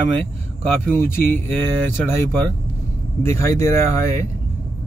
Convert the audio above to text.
में काफ़ी ऊंची चढ़ाई पर दिखाई दे रहा है।